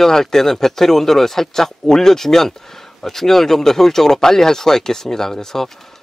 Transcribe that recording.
할 때는 배터리 온도를 살짝 올려주면 충전을 좀 더 효율적으로 빨리 할 수가 있겠습니다. 그래서